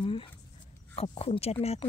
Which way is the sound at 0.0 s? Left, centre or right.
Left.